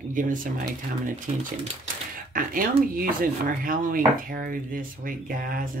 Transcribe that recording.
Giving somebody time and attention. I am using our Halloween tarot this week, guys.